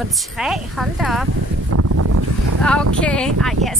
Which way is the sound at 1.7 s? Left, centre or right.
Right.